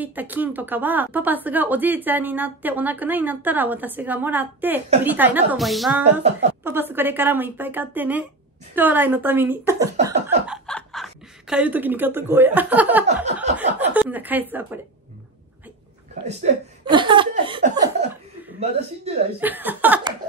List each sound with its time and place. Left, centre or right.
0.0 s a woman's voice: centre
10.4 s chuckle: centre
13.6 s a woman's voice: centre
16.3 s a woman's voice: right
19.4 s a woman's voice: centre